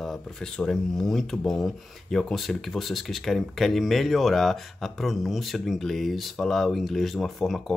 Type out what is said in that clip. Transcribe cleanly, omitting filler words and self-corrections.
Professora, é muito bom e eu aconselho que vocês que querem melhorar a pronúncia do inglês, falar o inglês de uma forma